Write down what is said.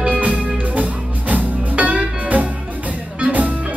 (no speech)